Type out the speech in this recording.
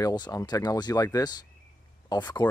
On technology like this? Of course.